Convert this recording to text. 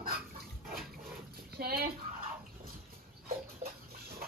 Che.